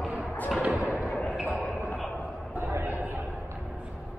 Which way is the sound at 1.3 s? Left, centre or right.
Centre.